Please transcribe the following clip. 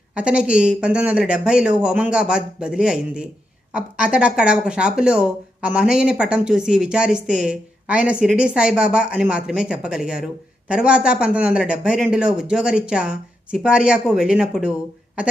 అతనికి 1970లో హోషంగాబాద్ బదిలీ అయింది. అతడక్కడ ఒక షాపులో ఆ మహనీయుని పటం చూసి విచారిస్తే ఆయన షిరిడీ సాయిబాబా అని మాత్రమే చెప్పగలిగారు. తరువాత 1972లో ఉద్యోగరీత్యా సిపారియాకు వెళ్ళినప్పుడు.